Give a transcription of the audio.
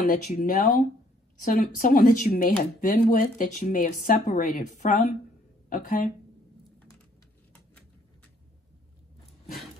That you know, someone that you may have been with, that you may have separated from, okay?